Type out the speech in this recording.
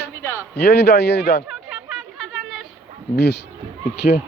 Bir daha. Yeniden yeniden. Çok yapan kazanır. 1, 2.